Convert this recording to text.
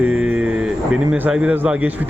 Benim mesai biraz daha geç.